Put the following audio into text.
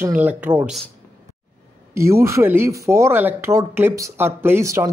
Electrodes. Usually, 4 electrode clips are placed on